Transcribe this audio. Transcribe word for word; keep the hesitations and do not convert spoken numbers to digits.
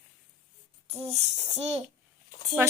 Dişi.